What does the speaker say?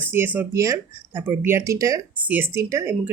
CS or BR, তারপর BR তিনটা, CS তিনটা এবং।